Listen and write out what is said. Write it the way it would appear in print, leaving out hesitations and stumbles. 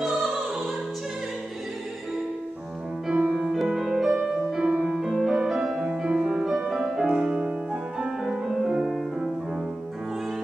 (no speech)